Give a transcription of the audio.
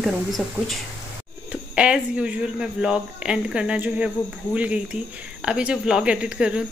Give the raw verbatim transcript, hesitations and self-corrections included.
करूँगी सब कुछ। तो एज़ यूजुअल मैं व्लॉग एंड करना जो है वो भूल गई थी। अभी जब व्लॉग एडिट कर रही हूँ।